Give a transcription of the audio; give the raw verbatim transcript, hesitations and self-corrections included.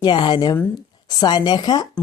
ജ്ഞാനം സനഹ.